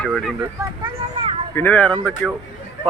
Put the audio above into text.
പരിപാടിയുണ്ട്. പിന്നെ വേറെ എന്തൊക്കെയോ.